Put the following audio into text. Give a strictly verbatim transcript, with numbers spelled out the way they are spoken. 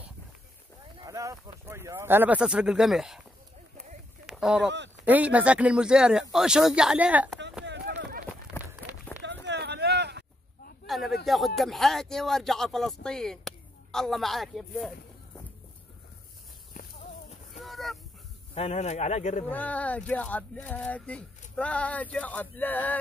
علاء اصبر شوية. أنا بس اسرق القمح. يا رب. اي مساكن المزارع، اشرد يا علاء. أنا بدي اخذ قمحاتي وارجع على فلسطين. الله معاك يا بلادي. هنا هنا علاء قربها. راجع بلادي، راجع بلادي.